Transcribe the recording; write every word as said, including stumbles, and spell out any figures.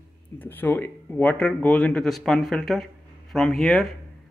So water goes into the spun filter. From here